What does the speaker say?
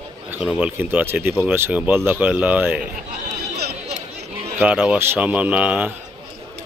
এখনো বল কিন্তু আছে দীপঙ্করের সঙ্গে বল দখলের লড়াই, কাট হওয়ার সম্ভাবনা।